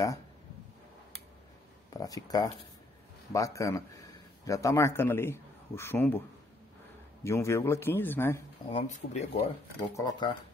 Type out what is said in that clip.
Para ficar bacana. Já tá marcando ali o chumbo de 1,15, né? Então vamos descobrir agora. Vou colocar.